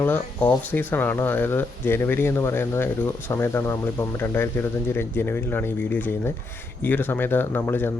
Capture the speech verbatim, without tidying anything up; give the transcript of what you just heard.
Of സീസണാണ്, അതായത് ജനുവരി എന്ന് പറയുന്ന ഒരു സമയത്താണ് നമ്മളിപ്പം രണ്ടായിരത്തി ഇരുപത്തഞ്ച് ജനുവരിയിലാണ് ഈ വീഡിയോ ചെയ്യുന്നത്. ഈ ഒരു സമയത്ത് നമ്മൾ ചെന്ന്.